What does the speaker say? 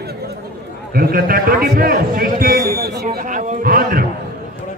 Kolkata 24-16 Andhra.